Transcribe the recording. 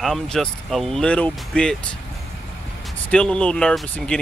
I'm just a little bit, still a little nervous in getting